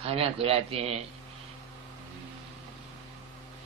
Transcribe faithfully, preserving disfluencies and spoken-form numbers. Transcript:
खाना खिलाते हैं।